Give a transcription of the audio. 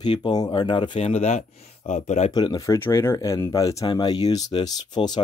people are not a fan of that, but I put it in the refrigerator, and by the time I use this full-size